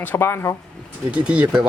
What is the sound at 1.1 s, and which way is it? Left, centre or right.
Speech, centre.